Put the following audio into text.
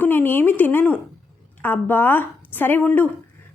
నేనేమి తినను. అబ్బా సరే ఉండు.